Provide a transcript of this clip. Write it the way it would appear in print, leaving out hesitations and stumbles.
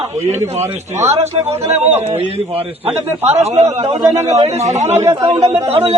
పోయేది forest. Forest లో పోతలేము. పోయేది ఫారెస్ట్. అంటే మీరు ఫారెస్ట్ లో దౌర్జన్యంగా లేడీస్ స్నానాలు చేస్తా ఉంటే మీరు దాడులు.